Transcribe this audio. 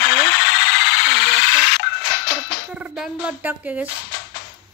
Dulu. Yang biasa putar dan meledak ya guys.